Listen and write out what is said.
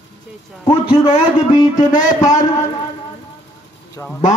कुछ रोज बीतने पर।